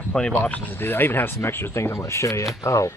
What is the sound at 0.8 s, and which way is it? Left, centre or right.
Speech, left.